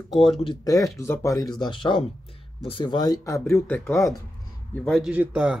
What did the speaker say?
Código de teste dos aparelhos da Xiaomi, você vai abrir o teclado e vai digitar.